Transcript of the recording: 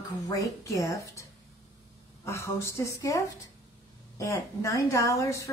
Great gift, a hostess gift, at $9 for.